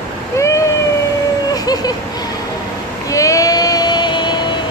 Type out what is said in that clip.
Yeay.